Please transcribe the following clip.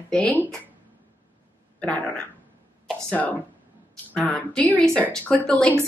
Think, but I don't know. So do your research. Click the links.